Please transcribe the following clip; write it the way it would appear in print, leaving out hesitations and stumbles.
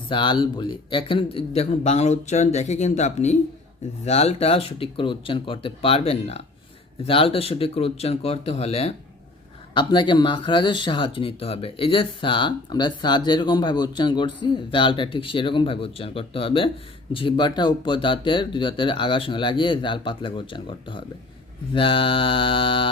জাল বলি। এখানে দেখুন বাংলা উচ্চারণ দেখে কিন্তু আপনি জালটা সঠিক করে উচ্চারণ করতে পারবেন না। জালটা সঠিক করে উচ্চারণ করতে হলে আপনাকে মাখরাজের সাহায্য নিতে হবে। এই যে সা, আমরা সা যেরকমভাবে উচ্চারণ করছি জালটা ঠিক সেরকমভাবে উচ্চারণ করতে হবে। জিহ্বাটা উপর দাঁতের দুই দাঁতের আগার সঙ্গে লাগিয়ে জাল পাতলা করে উচ্চারণ করতে হবে। জাল।